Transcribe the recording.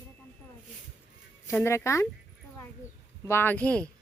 Chandrakant Waghe.